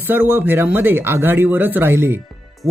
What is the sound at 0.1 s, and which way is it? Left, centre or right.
Speech, right.